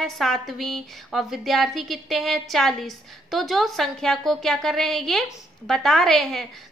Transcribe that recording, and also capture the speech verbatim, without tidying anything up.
सातवीं, और विद्यार्थी कितने हैं? चालीस। तो जो संख्या को क्या कर रहे हैं, ये बता रहे हैं।